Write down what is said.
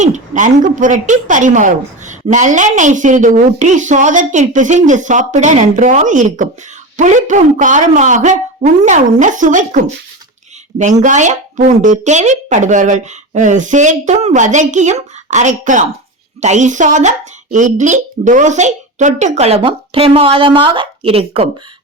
நன்கு புரட்டி பரிமாறவும். நல்லெண்ணெய் சிறிது ஊற்றி சாதத்தில் பிசைந்து சாப்பிட நன்றாக இருக்கும். புளிப்பும் காரமாக உண்ண உண்ண சுவைக்கும். வெங்காயம் பூண்டு தேவைப்படுபவர்கள் சேர்த்தும் வதக்கியும் அரைக்கலாம். தயிர் சாதம், இட்லி, தோசை தொட்டுக்கொள்ளவும் பிரமாதமாக இருக்கும்.